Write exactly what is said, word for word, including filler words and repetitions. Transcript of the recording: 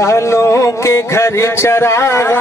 वालों के घर चरागा।